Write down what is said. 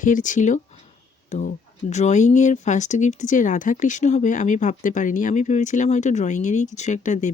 ছিল। তো ড্রয়িংয়ের ফার্স্ট গিফট যে রাধাকৃষ্ণ হবে আমি ভাবতে পারিনি। আমি ভেবেছিলাম হয়তো ড্রয়িংয়েরই কিছু একটা দেবে।